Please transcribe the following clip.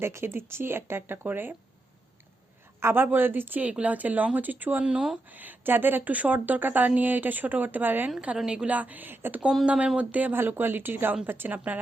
দেখিয়ে দিচ্ছি একটা একটা করে। আবার বলে দিচ্ছি, এগুলা হচ্ছে লং হচ্ছে 54। যাদের একটু শর্ট দরকার তারা নিয়ে এটা ছোট করতে পারেন, কারণ এগুলা এত কম দামের মধ্যে ভালো কোয়ালিটির গাউন পাচ্ছেন আপনারা।